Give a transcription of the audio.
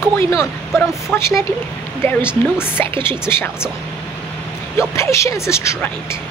Going on, but unfortunately, there is no secretary to shout on. Your patience is tried.